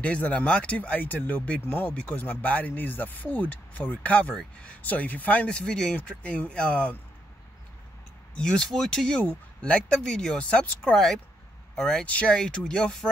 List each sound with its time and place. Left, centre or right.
0.0 s speech: centre
8.4 s speech: centre